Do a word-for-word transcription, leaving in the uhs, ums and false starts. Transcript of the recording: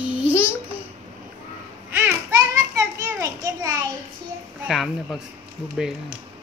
À, quên mất, đầu tiên phải cái này trước. Khám cho bác búp bê.